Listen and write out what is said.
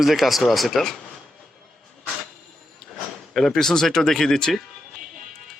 দিয়ে কাজ করা আছে এটার। এটা পিছন সাইডটাও দেখিয়ে দিচ্ছি।